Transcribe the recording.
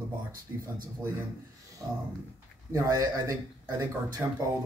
The box defensively, and I think our tempo,